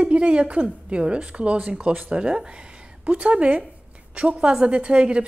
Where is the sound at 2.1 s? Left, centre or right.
Right.